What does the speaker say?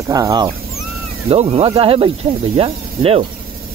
आओ। लोग हुआँ काहे बैठे हैं भैया? लेव।